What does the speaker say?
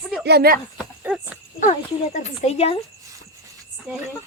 એટલે મેં શું લે તાર થઈ ગયા છે?